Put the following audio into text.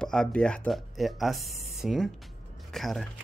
Aberta é assim. Cara.